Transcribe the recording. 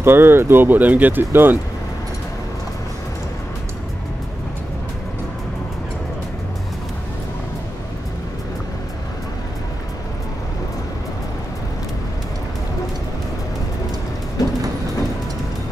Work though, but dem get it done.